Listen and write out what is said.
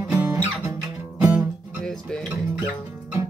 It's been done.